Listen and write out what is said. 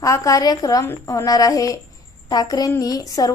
हा कार्यक्रम होणार आहे. ठाकरेंनी सर्व.